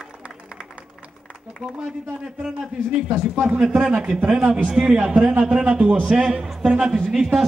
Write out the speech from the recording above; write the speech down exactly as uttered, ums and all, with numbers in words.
Το κομμάτι ήταν τρένα της νύχτας. Υπάρχουνε τρένα και τρένα, μυστήρια τρένα, τρένα του ΟΣΕ, τρένα της νύχτας.